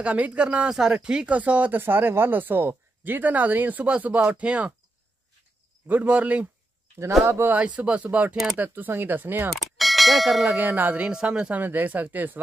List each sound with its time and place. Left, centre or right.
0.0 s speech: right
1.8 s speech: right
5.9 s speech: right
7.2 s speech: right
7.5 s speech: centre
9.5 s bell: centre
10.6 s speech: right
11.1 s speech: centre
11.6 s speech: right